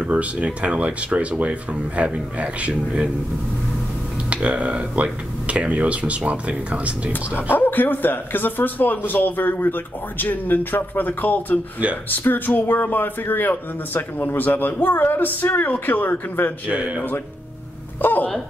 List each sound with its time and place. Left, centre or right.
0.0 s speech: right
4.3 s speech: right
7.1 s speech: left
16.7 s speech: right
18.0 s speech: left